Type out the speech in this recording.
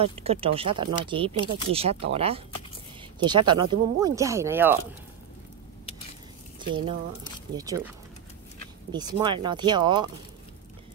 Cái trâu sát tao nó chỉ bên cái chỉ sát tao đó, chỉ sát tao nó tôi muốn muốn chạy này ạ, chỉ nó nhiều chút be smart nó theo.